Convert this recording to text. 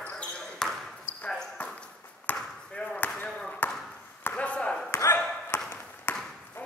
Got it. Stay over him, stay over him. Left side. Right.